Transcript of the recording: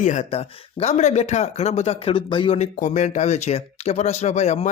હતા. ગામડે બેઠા ઘણા બધા ખેડૂત ભાઈઓની કોમેન્ટ આવે છે કે પરાશરાભાઈ, અમારે